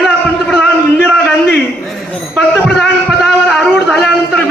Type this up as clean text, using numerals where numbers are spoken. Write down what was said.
पंतप्रधान इंदिरा गांधी पंतप्रधान पदावर आरूढ झाल्यानंतर.